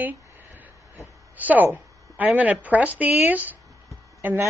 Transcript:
So I'm going to press these and then